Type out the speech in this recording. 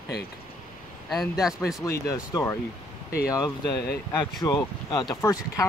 And that's basically the story of the actual, the first.